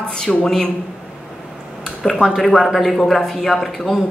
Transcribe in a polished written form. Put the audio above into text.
Per quanto riguarda l'ecografia, perché comunque